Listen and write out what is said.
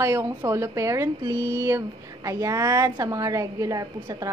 Kayong solo parent leave. Ayan, sa mga regular po sa trabaho.